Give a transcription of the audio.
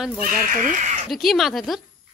বজাৰ কৰোঁ। এইটো কি মাছ হয় তোৰ?